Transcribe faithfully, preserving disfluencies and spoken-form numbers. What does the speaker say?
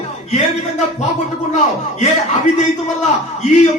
ఏ విధంగా పోగొట్టుకున్నావు? ఏ అవిధేయత వల్ల ఈ యొక్క.